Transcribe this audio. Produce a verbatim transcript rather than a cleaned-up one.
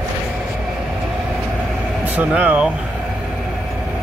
So now